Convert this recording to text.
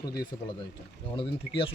করে দিয়েছে বলা যায়। এটা অনেকদিন থেকেই আসলে।